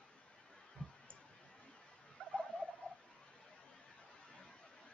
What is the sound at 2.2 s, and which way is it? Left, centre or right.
Turkey, left.